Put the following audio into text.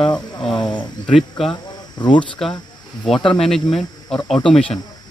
Drip का, roads का, water management और ऑटोमेशन।